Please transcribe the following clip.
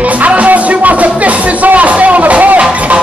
I don't know if she wants to fix me so I stay on the porch.